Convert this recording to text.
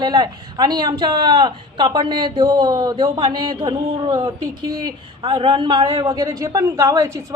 आहे. आणि आमच्या कापडणे, देवभाने, धनूर, तिखी, रणमाळे वगैरे जे पण गाव आहे, चिचवा.